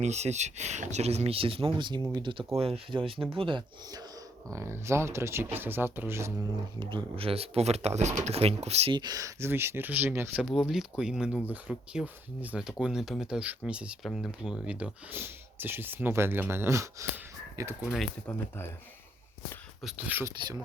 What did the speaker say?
Місяць, через місяць знову зніму відео, такого, я сподіваюсь, не буде. Завтра чи післязавтра вже зніму, буду вже повертатись потихеньку в свій звичний режим, як це було влітку і минулих років. Не знаю, такого не пам'ятаю, щоб місяць прям не було відео. Це щось нове для мене. Я такого навіть не пам'ятаю. Просто шостий, сьомий.